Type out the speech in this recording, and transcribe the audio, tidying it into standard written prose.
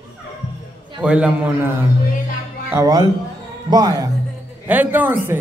O es la mona. Cabal. Vaya. Entonces.